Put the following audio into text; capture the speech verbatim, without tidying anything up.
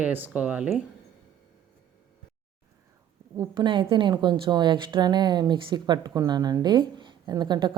వేసుకోవాలి. ఉప్పుని అయితే నేను కొంచెం ఎక్స్ట్రానే మిక్సీకి పట్టుకున్నానండి, ఎందుకంటే.